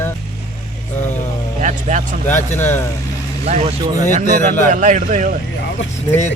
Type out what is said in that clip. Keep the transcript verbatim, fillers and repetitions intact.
ಆ, batch batch ಬ್ಯಾಚಿನ ಸ್ನೇಹಿತರೆಲ್ಲ ಎಲ್ಲ ಹಿಡ್ದು ಹೇಳು. ಸ್ನೇಹಿತ.